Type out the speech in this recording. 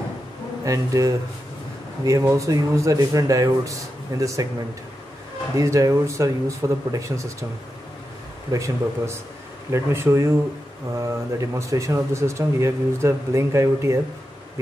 And we have also used the different diodes in this segment. These diodes are used for the protection system, protection purpose. Let me show you the demonstration of the system. We have used the Blynk IoT app.